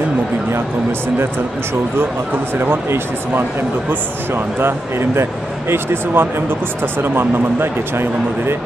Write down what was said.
Mobil Dünya Kongresi'nde tanıtmış olduğu akıllı telefon HTC One M9 şu anda elimde. HTC One M9 tasarım anlamında geçen yılın modeli.